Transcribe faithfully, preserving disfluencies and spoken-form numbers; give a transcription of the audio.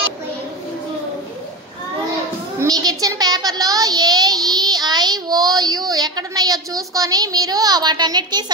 మీకు ఇచ్చిన పేపర్లో A E I O U ఎక్కడున్నాయో చూసుకొని మీరు వాటన్నిటికీ.